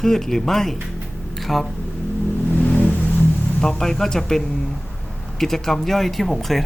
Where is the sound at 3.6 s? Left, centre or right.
Centre.